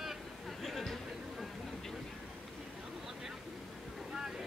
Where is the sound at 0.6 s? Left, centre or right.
Centre.